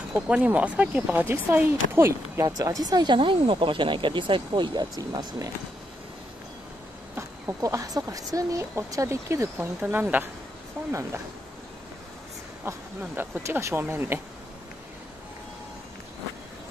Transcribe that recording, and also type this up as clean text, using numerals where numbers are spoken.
ここにも、さっきやっぱアジサイっぽいやつ、アジサイじゃないのかもしれないけど、アジサイっぽいやついますね。あ、ここ、あ、そうか、普通にお茶できるポイントなんだ。そうなんだ。あ、なんだ、こっちが正面ね。